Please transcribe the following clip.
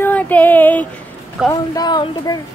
Day, gone down the.